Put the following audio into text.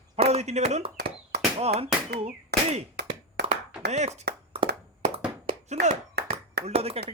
ফাটাও দুই তিনটে balloon. 1 2 3, next. সুন্দর। উল্টো দিকে একটা।